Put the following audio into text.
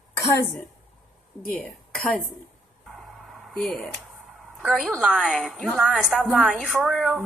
Cousin. Yeah, cousin. Yeah. Girl, you lying. You lying. Stop lying. You for real?